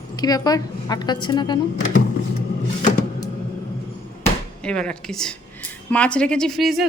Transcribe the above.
কি ব্যাপার, আটকাচ্ছে না কেন? এবার আটকেছে। মাছ রেখেছি ফ্রিজে।